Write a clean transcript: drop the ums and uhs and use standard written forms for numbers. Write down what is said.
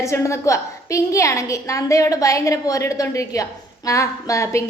നിൽക്കുക. പിങ്കി ആണെങ്കിൽ നന്ദയോട് ഭയങ്കര പോരെടുത്തോണ്ടിരിക്കുക. ആ പിങ്കി.